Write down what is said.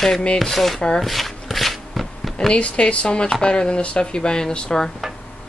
I've made so far. And these taste so much better than the stuff you buy in the store.